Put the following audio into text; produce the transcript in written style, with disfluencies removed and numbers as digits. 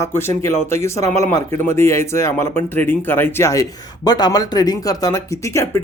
हा क्वेश्चन केला होता की सर, आम्हाला मार्केटमध्ये यायचं आहे, आम्हाला पण ट्रेडिंग करायची आहे, बट आम्हाला ट्रेडिंग करताना किती कॅपिटल